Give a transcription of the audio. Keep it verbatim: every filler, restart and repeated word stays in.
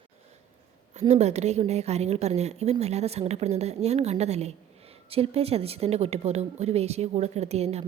അന്ന് ബർത്ത്ഡേക്കുണ്ടായ കാര്യങ്ങൾ പറഞ്ഞ് ഇവൻ വല്ലാതെ സങ്കടപ്പെടുന്നത് ഞാൻ കണ്ടതല്ലേ? ശില്പയെ ചതിച്ചതിന്റെ കുറ്റബോധവും ഒരു വേശ്യയെ കൂടെ കിടത്തിയതിന്റെ.